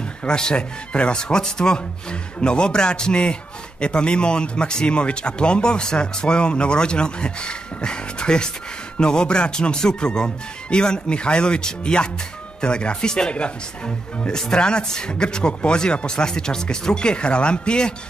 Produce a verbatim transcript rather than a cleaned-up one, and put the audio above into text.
Vaše prevashodstvo, novobračni Epamimond Maksimović Aplombov sa svojom novorođenom, to jest novobračnom suprugom, Ivan Mihajlović Jat, telegrafist. Telegrafista. Stranac grčkog poziva poslastičarske struke, Haralampije.